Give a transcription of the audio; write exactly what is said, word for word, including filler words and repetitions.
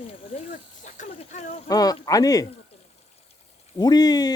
이거 새까맣게 타요. 어, 아니. 우리.